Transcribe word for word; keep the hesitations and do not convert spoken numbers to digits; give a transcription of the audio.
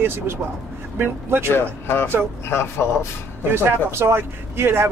As he was well. I mean, literally. Yeah, half, So half off. he was half off. So like he had to have.